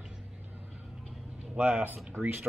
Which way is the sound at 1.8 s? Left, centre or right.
Right.